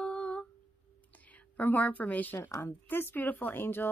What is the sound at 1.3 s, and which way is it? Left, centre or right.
A woman's voice, left.